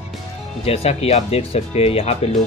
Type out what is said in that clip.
जैसा कि आप देख सकते हैं यहाँ पे लोग।